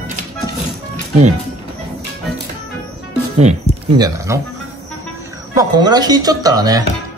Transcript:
うん。うん。いいんじゃないの？まあ、こんぐらい引いちゃったらね。